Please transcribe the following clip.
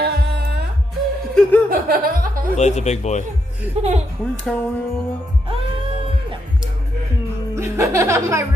Blade's a big boy. Were you calling me? No. My